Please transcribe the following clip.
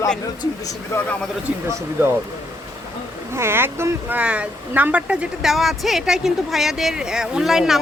আপনারও চিনতে সুবিধা হবে, আমাদেরও চিনতে সুবিধা হবে। হ্যাঁ, একদম নাম্বারটা যেটা দেওয়া আছে এটাই কিন্তু ভাইয়াদের অনলাইন।